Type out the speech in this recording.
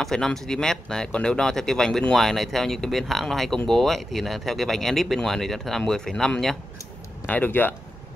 8,5 cm. Đấy, còn nếu đo theo cái vành bên ngoài này, theo như cái bên hãng nó hay công bố ấy, thì là theo cái vành elip bên ngoài này là 10,5 nhá. Đấy, được chưa?